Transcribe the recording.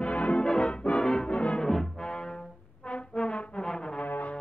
(no speech)